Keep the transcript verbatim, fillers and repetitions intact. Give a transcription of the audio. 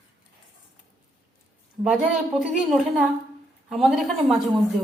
বাজারে প্রতিদিন ওঠে না, আমাদের এখানে মাঝে মধ্যে।